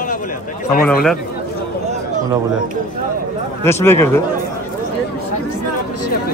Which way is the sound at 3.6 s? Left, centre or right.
Centre.